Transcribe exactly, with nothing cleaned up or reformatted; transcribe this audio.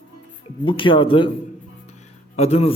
Bu kağıdı adınızı